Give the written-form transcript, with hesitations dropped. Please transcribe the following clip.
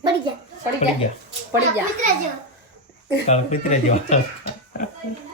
પડી ગયા. પડી પડી ગયા. ગયા. પડી ગયા. કૂતરા જેવા. તારા કૂતરા જેવા.